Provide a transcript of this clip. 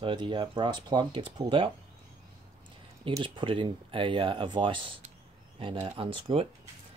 So the brass plug gets pulled out. You can just put it in a vise and unscrew it.